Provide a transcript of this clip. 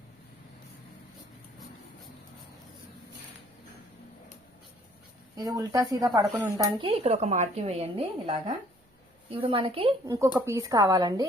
ఇది ఉల్టా సీదా పడకుండా ఉండటానికి ఇక్కడ ఒక మార్కింగ్ వేయండి ఇలాగా. ఇప్పుడు మనకి ఇంకొక పీస్ కావాలండి.